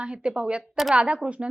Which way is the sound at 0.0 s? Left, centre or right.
Right.